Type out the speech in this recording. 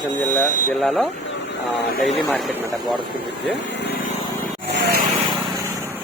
జిల్లాలో daily market అన్నమాట Bodasakurru bridge.